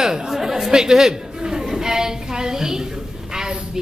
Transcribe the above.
Speak to him. And Kylie and.